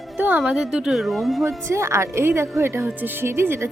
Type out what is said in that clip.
তো আমাদের দুটো রুম হচ্ছে। আর এই দেখো এটা হচ্ছে সিঁড়ি, যেটা